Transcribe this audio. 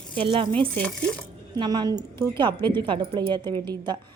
எல்லாமே சேர்த்து நம்ம தூக்கி அப்படியே தூக்கி அடுப்பில் ஏற்ற வேண்டியது தான்.